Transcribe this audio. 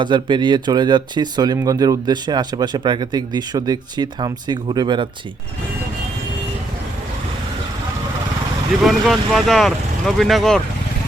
বাজার পেরিয়ে চলে যাচ্ছি সলিমগঞ্জের উদ্দেশ্যে। আশেপাশে প্রাকৃতিক দৃশ্য দেখছি, থামছি, ঘুরে বেড়াচ্ছি। জীবনগঞ্জ বাজার, নবীনগর।